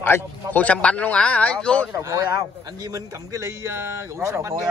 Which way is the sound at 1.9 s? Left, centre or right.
Centre.